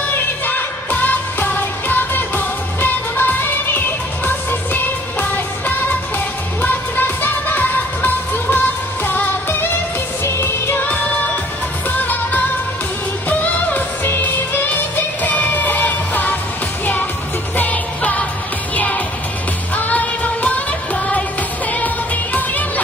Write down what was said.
いじゃ。高い壁を目の前に、もし失敗したらって怖くなったら、まずはチャレンジしよう。空の向こうを信じて。 Take back, yeah, to take back, yeah. I don't wanna cry, just tell me all your